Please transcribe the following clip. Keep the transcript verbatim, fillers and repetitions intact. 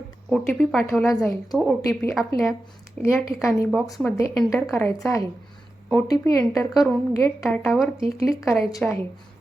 O T P पाठवला जाईल. तो O T P आपल्या या ठिकाणी बॉक्समध्ये एंटर करायचा आहे. O T P enter करून गेट डाटावरती क्लिक करायचे आहे.